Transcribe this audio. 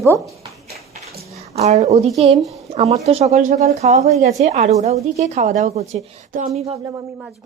আর ওদিকে আমার তো সকাল সকাল খাওয়া হয়ে গেছে, আর ওরা ওদিকে খাওয়া দাওয়া করছে। তো আমি ভাবলাম আমি মাছ।